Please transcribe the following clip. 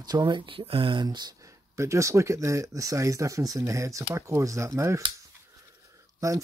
Atomic, but just look at the size difference in the head. So if I close that mouth, that